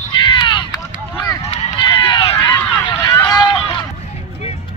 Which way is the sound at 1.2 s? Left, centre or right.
Left.